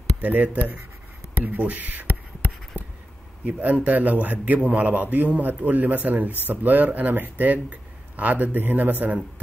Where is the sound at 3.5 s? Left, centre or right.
Right.